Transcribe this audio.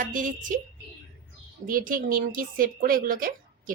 দিয়ে দিচ্ছি, দিয়ে ঠিক নিমকি শেপ করে এগুলোকে।